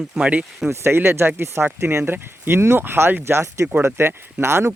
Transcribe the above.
ಮಾಡಿ. ನೀವು ಸೈಲೇಜ್ ಹಾಕಿ ಸಾಕ್ತೀನಿ ಅಂದರೆ ಇನ್ನೂ ಹಾಲು ಜಾಸ್ತಿ ಕೊಡುತ್ತೆ. ನಾನು.